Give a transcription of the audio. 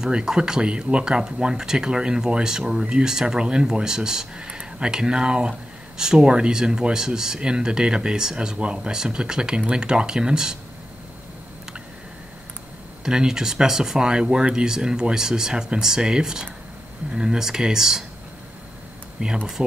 Very quickly look up one particular invoice or review several invoices, I can now store these invoices in the database as well by simply clicking Link Documents. Then I need to specify where these invoices have been saved. And in this case, we have a full